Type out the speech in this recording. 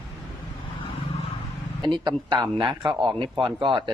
อันนี้ต่ำๆนะเขาออกนิพรก็จะ